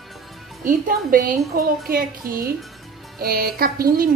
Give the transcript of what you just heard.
E também coloquei aqui capim-limão.